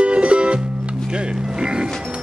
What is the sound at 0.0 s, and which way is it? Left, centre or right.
Music, right.